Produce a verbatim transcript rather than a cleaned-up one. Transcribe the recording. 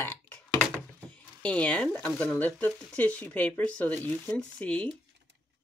Black. And I'm gonna lift up the tissue paper so that you can see.